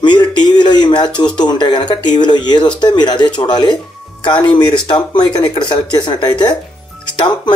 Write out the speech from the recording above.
మీరు టీవీలో ఈ మ్యాచ్ చూస్తూ ఉంటే కనుక టీవీలో ఏది వస్తే మీరు అదే చూడాలి. కానీ మీరు స్టంప్ మైక్ అని ఇక్కడ సెలెక్ట్ చేసినట్టయితే స్టంప్